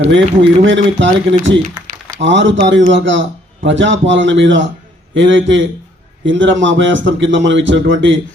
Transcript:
రేపు 28 తారీఖు నుంచి 6 తారీఖు దాకా ప్రజాపాలన మీద ఏదైతే ఇందిరమ్మ అభయహస్తం కింద మనం ఇచ్చినటువంటి